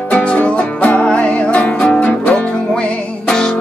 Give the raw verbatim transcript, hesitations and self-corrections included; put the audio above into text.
Two of my broken wings.